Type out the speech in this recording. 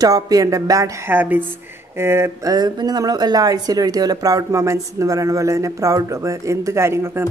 Stop ചെയ്യേണ്ട bad habits. പിന്നെ നമ്മൾ എല്ലാ ആഴ്ചയിലും എഴുതിയ പോലെ പ്രൗഡ് മൊമെൻറ്റ്സ് എന്ന് പറയുന്ന പോലെ തന്നെ പ്രൗഡ് എന്ത് കാര്യങ്ങൾക്ക്.